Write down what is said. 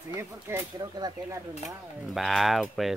Sí, porque creo que la tiene arruinada. Va, pues.